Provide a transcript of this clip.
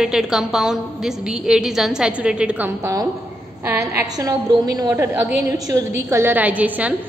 Compound, this D8 is unsaturated compound, and action of bromine water, again it shows decolorization.